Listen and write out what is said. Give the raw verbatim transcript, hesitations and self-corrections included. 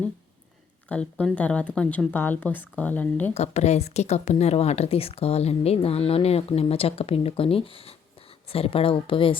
కలుపుకున్న తర్వాత కొంచెం పాలు పోసుకోవాలండి. కప్పు రైస్కి కప్పున్నర వాటర్ తీసుకోవాలండి. దానిలో నేను ఒక నిమ్మ చెక్క పిండుకొని సరిపడా ఉప్పు వేసి.